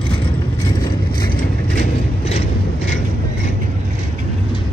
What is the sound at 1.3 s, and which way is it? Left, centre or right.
Mechanisms, left.